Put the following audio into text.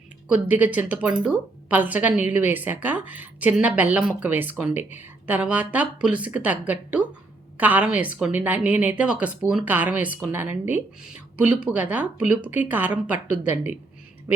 కొద్దిగా చింతపండు పలచగా నీళ్లు వేశాక చిన్న బెల్లం ముక్క వేసుకోండి. తర్వాత పులుసుకి తగ్గట్టు కారం వేసుకోండి. నేనైతే ఒక స్పూన్ కారం వేసుకున్నానండి. పులుపు కదా, పులుపుకి కారం పట్టుద్దండి.